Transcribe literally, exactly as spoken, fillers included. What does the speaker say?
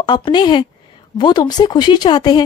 अपने हैं, वो तुमसे खुशी चाहते हैं।